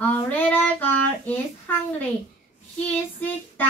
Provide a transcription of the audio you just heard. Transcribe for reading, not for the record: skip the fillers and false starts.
A little girl is hungry. She sits